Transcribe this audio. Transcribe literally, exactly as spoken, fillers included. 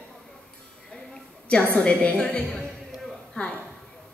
じゃあそれで。それでいきます。はい。